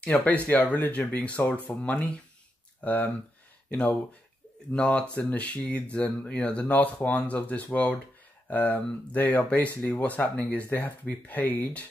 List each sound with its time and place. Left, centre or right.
0.0 s speech: left
4.7 s speech: centre